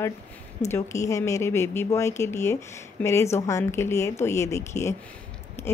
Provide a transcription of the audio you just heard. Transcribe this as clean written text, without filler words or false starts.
जो कि है मेरे बेबी बॉय के लिए, मेरे जोहान के लिए। तो ये देखिए।